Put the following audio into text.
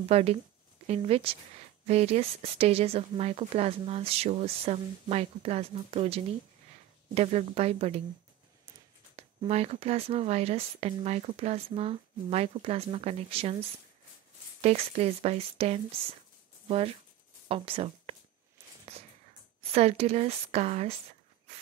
Budding, in which various stages of mycoplasmas shows some mycoplasma progeny developed by budding. Mycoplasma virus and mycoplasma mycoplasma connections takes place by stems were observed. Circular scars.